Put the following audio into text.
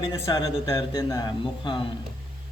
Ni Sara Duterte na mukhang